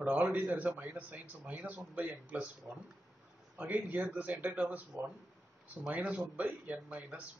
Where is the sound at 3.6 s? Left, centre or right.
Right.